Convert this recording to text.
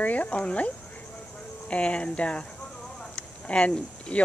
Area only, and you'll